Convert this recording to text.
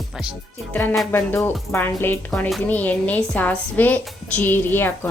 First ಚಿತ್ರಾನ್ನಕ್ಕೆ ಬಂದು ಬಾಣಲೆ ಇಟ್ಕೊಂಡಿದ್ದೀನಿ. ಎಣ್ಣೆ, ಸಾಸಿವೆ, ಜೀರಿಗೆ.